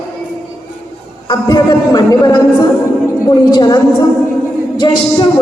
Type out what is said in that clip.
अभ्यागत मान्यवरांचं, गुणीजनांचं, ज्येष्ठ.